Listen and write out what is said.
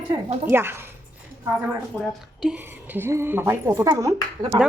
ইয়া। কাজ আমার একটা পড়ে আছে। বাবা, এই কতটা মামন?